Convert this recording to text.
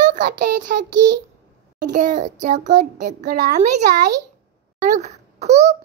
কলকাতায় থাকি। যখন গ্রামে যাই আমার খুব।